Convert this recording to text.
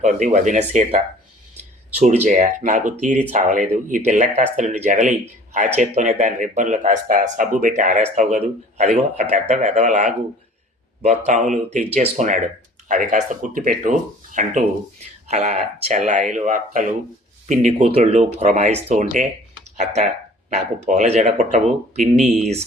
అంటోంది వదిన సీత. చూడు జయ, నాకు తీరి చావలేదు. ఈ పిల్లకి కాస్త రెండు జడలి, ఆ చేత్తోనే దాని రిబ్బన్లు కాస్త సబ్బు పెట్టి ఆరేస్తావు కదూ. అదిగో ఆ పెద్ద వెధవలాగు బొత్తాములు తెంచేసుకున్నాడు, అవి కాస్త కుట్టిపెట్టు అంటూ అలా చెల్లాయిలు అక్కలు పిన్ని కూతుళ్ళు పురమాయిస్తూ ఉంటే, అత్త నాకు పూల జడ కుట్టవు, పిన్ని.